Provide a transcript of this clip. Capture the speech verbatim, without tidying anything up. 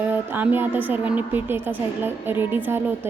आम्ही आता सर्वांनी पीठ एका साईडला रेडी झालं होतं.